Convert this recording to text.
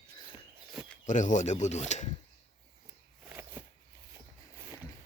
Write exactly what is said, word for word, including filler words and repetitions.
Пригоди будуть.